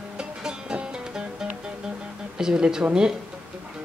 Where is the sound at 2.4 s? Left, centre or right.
Centre.